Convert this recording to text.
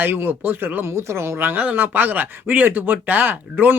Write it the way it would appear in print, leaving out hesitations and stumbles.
இவங்க போஸ்டரில் மூத்திரம் விட்றாங்க. அதை நான் பார்க்குறேன். வீடியோ எடுத்து போட்டா ட்ரோன்.